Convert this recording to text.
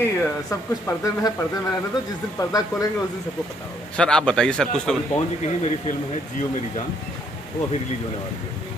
सब कुछ पर्दे में है, पर्दे में रहने दो, जिस दिन पर्दा खोलेंगे उस दिन सबको पता होगा। सर आप बताइए सर कुछ तो। पवन जी की ही मेरी फिल्म है जियो मेरी जान, वो अभी रिलीज होने वाली है।